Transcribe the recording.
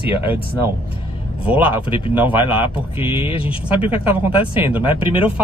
Aí eu disse, não, vou lá. O Felipe não vai lá porque a gente não sabia o que é que estava acontecendo, né? Primeiro eu